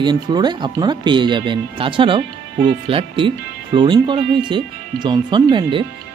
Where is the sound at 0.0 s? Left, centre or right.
Centre.